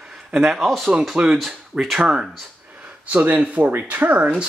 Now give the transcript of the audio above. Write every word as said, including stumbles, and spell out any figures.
And that also includes returns. So then for returns,